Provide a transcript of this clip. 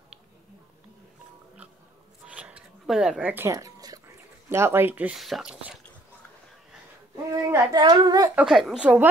Whatever, I can't. That light just sucks. Bring that down a bit. Okay, so what?